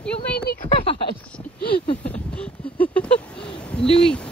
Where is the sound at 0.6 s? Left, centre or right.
Left.